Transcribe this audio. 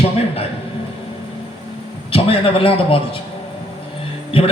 ചുമയുണ്ടായിരുന്നു. ചുമ എന്നെ വല്ലാതെ ബാധിച്ചു. ഇവിടെ.